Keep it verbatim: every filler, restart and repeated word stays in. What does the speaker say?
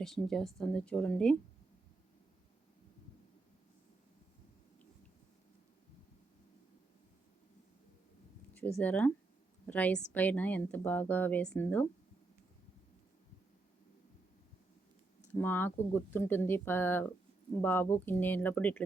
చేస్తుంది చూడండి. చూసారా రైస్ పైన ఎంత బాగా వేసిందో. మాకు గుర్తుంటుంది, ప బాబుకి ఇన్నేళ్ళప్పుడు ఇట్లా.